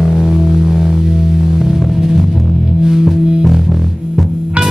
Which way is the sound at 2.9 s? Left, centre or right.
Centre.